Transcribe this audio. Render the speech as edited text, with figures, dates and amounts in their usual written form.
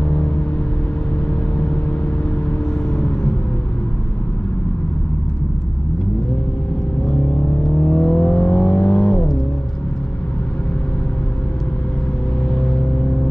(no speech)